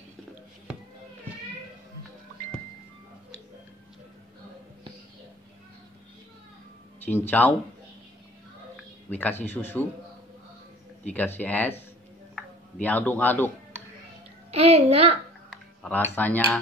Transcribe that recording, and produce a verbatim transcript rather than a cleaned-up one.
Cincau dikasih susu, dikasih es, diaduk-aduk. Enak. Rasanya.